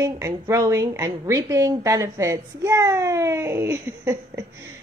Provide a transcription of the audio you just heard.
And growing and reaping benefits. Yay!